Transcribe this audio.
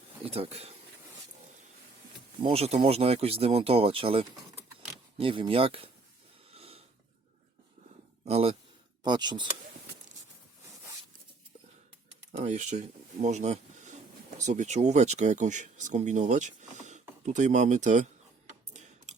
I tak. Może to można jakoś zdemontować, ale nie wiem jak. Ale patrząc, a jeszcze można sobie czołóweczkę jakąś skombinować. Tutaj mamy te.